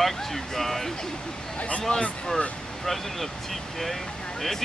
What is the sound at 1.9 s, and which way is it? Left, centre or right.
Speech, left.